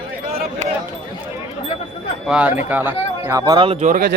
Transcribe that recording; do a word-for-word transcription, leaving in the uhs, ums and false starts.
వారిని కాల వ్యాపారాలు జోరుగా.